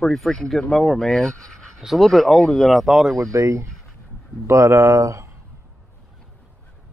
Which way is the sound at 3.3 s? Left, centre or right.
Right.